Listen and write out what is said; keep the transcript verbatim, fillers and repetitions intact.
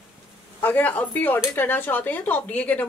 अगर आप भी ऑर्डर करना चाहते हैं तो आप दिए गए।